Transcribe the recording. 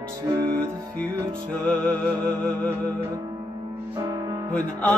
To the future. When